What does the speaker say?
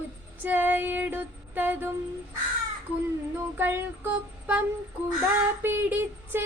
ഒച്ചയെടുത്തതും കുന്നുകൾക്കൊപ്പം കുട പിടിച്ച്.